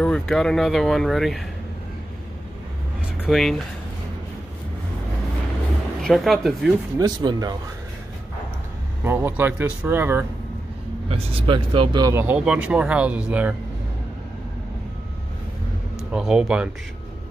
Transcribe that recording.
Here we've got another one ready to clean. Check out the view from this window. Won't look like this forever. I suspect they'll build a whole bunch more houses there. A whole bunch.